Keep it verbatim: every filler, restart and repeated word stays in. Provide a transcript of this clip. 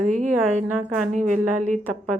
అయినా కానీ వెళ్ళాలి, తప్పదు.